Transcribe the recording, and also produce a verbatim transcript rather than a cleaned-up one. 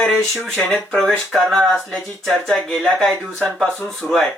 खैरे शिवसेनेत प्रवेश करणार असल्याची चर्चा गेल्या काही दिवसांपासून सुरू आहे.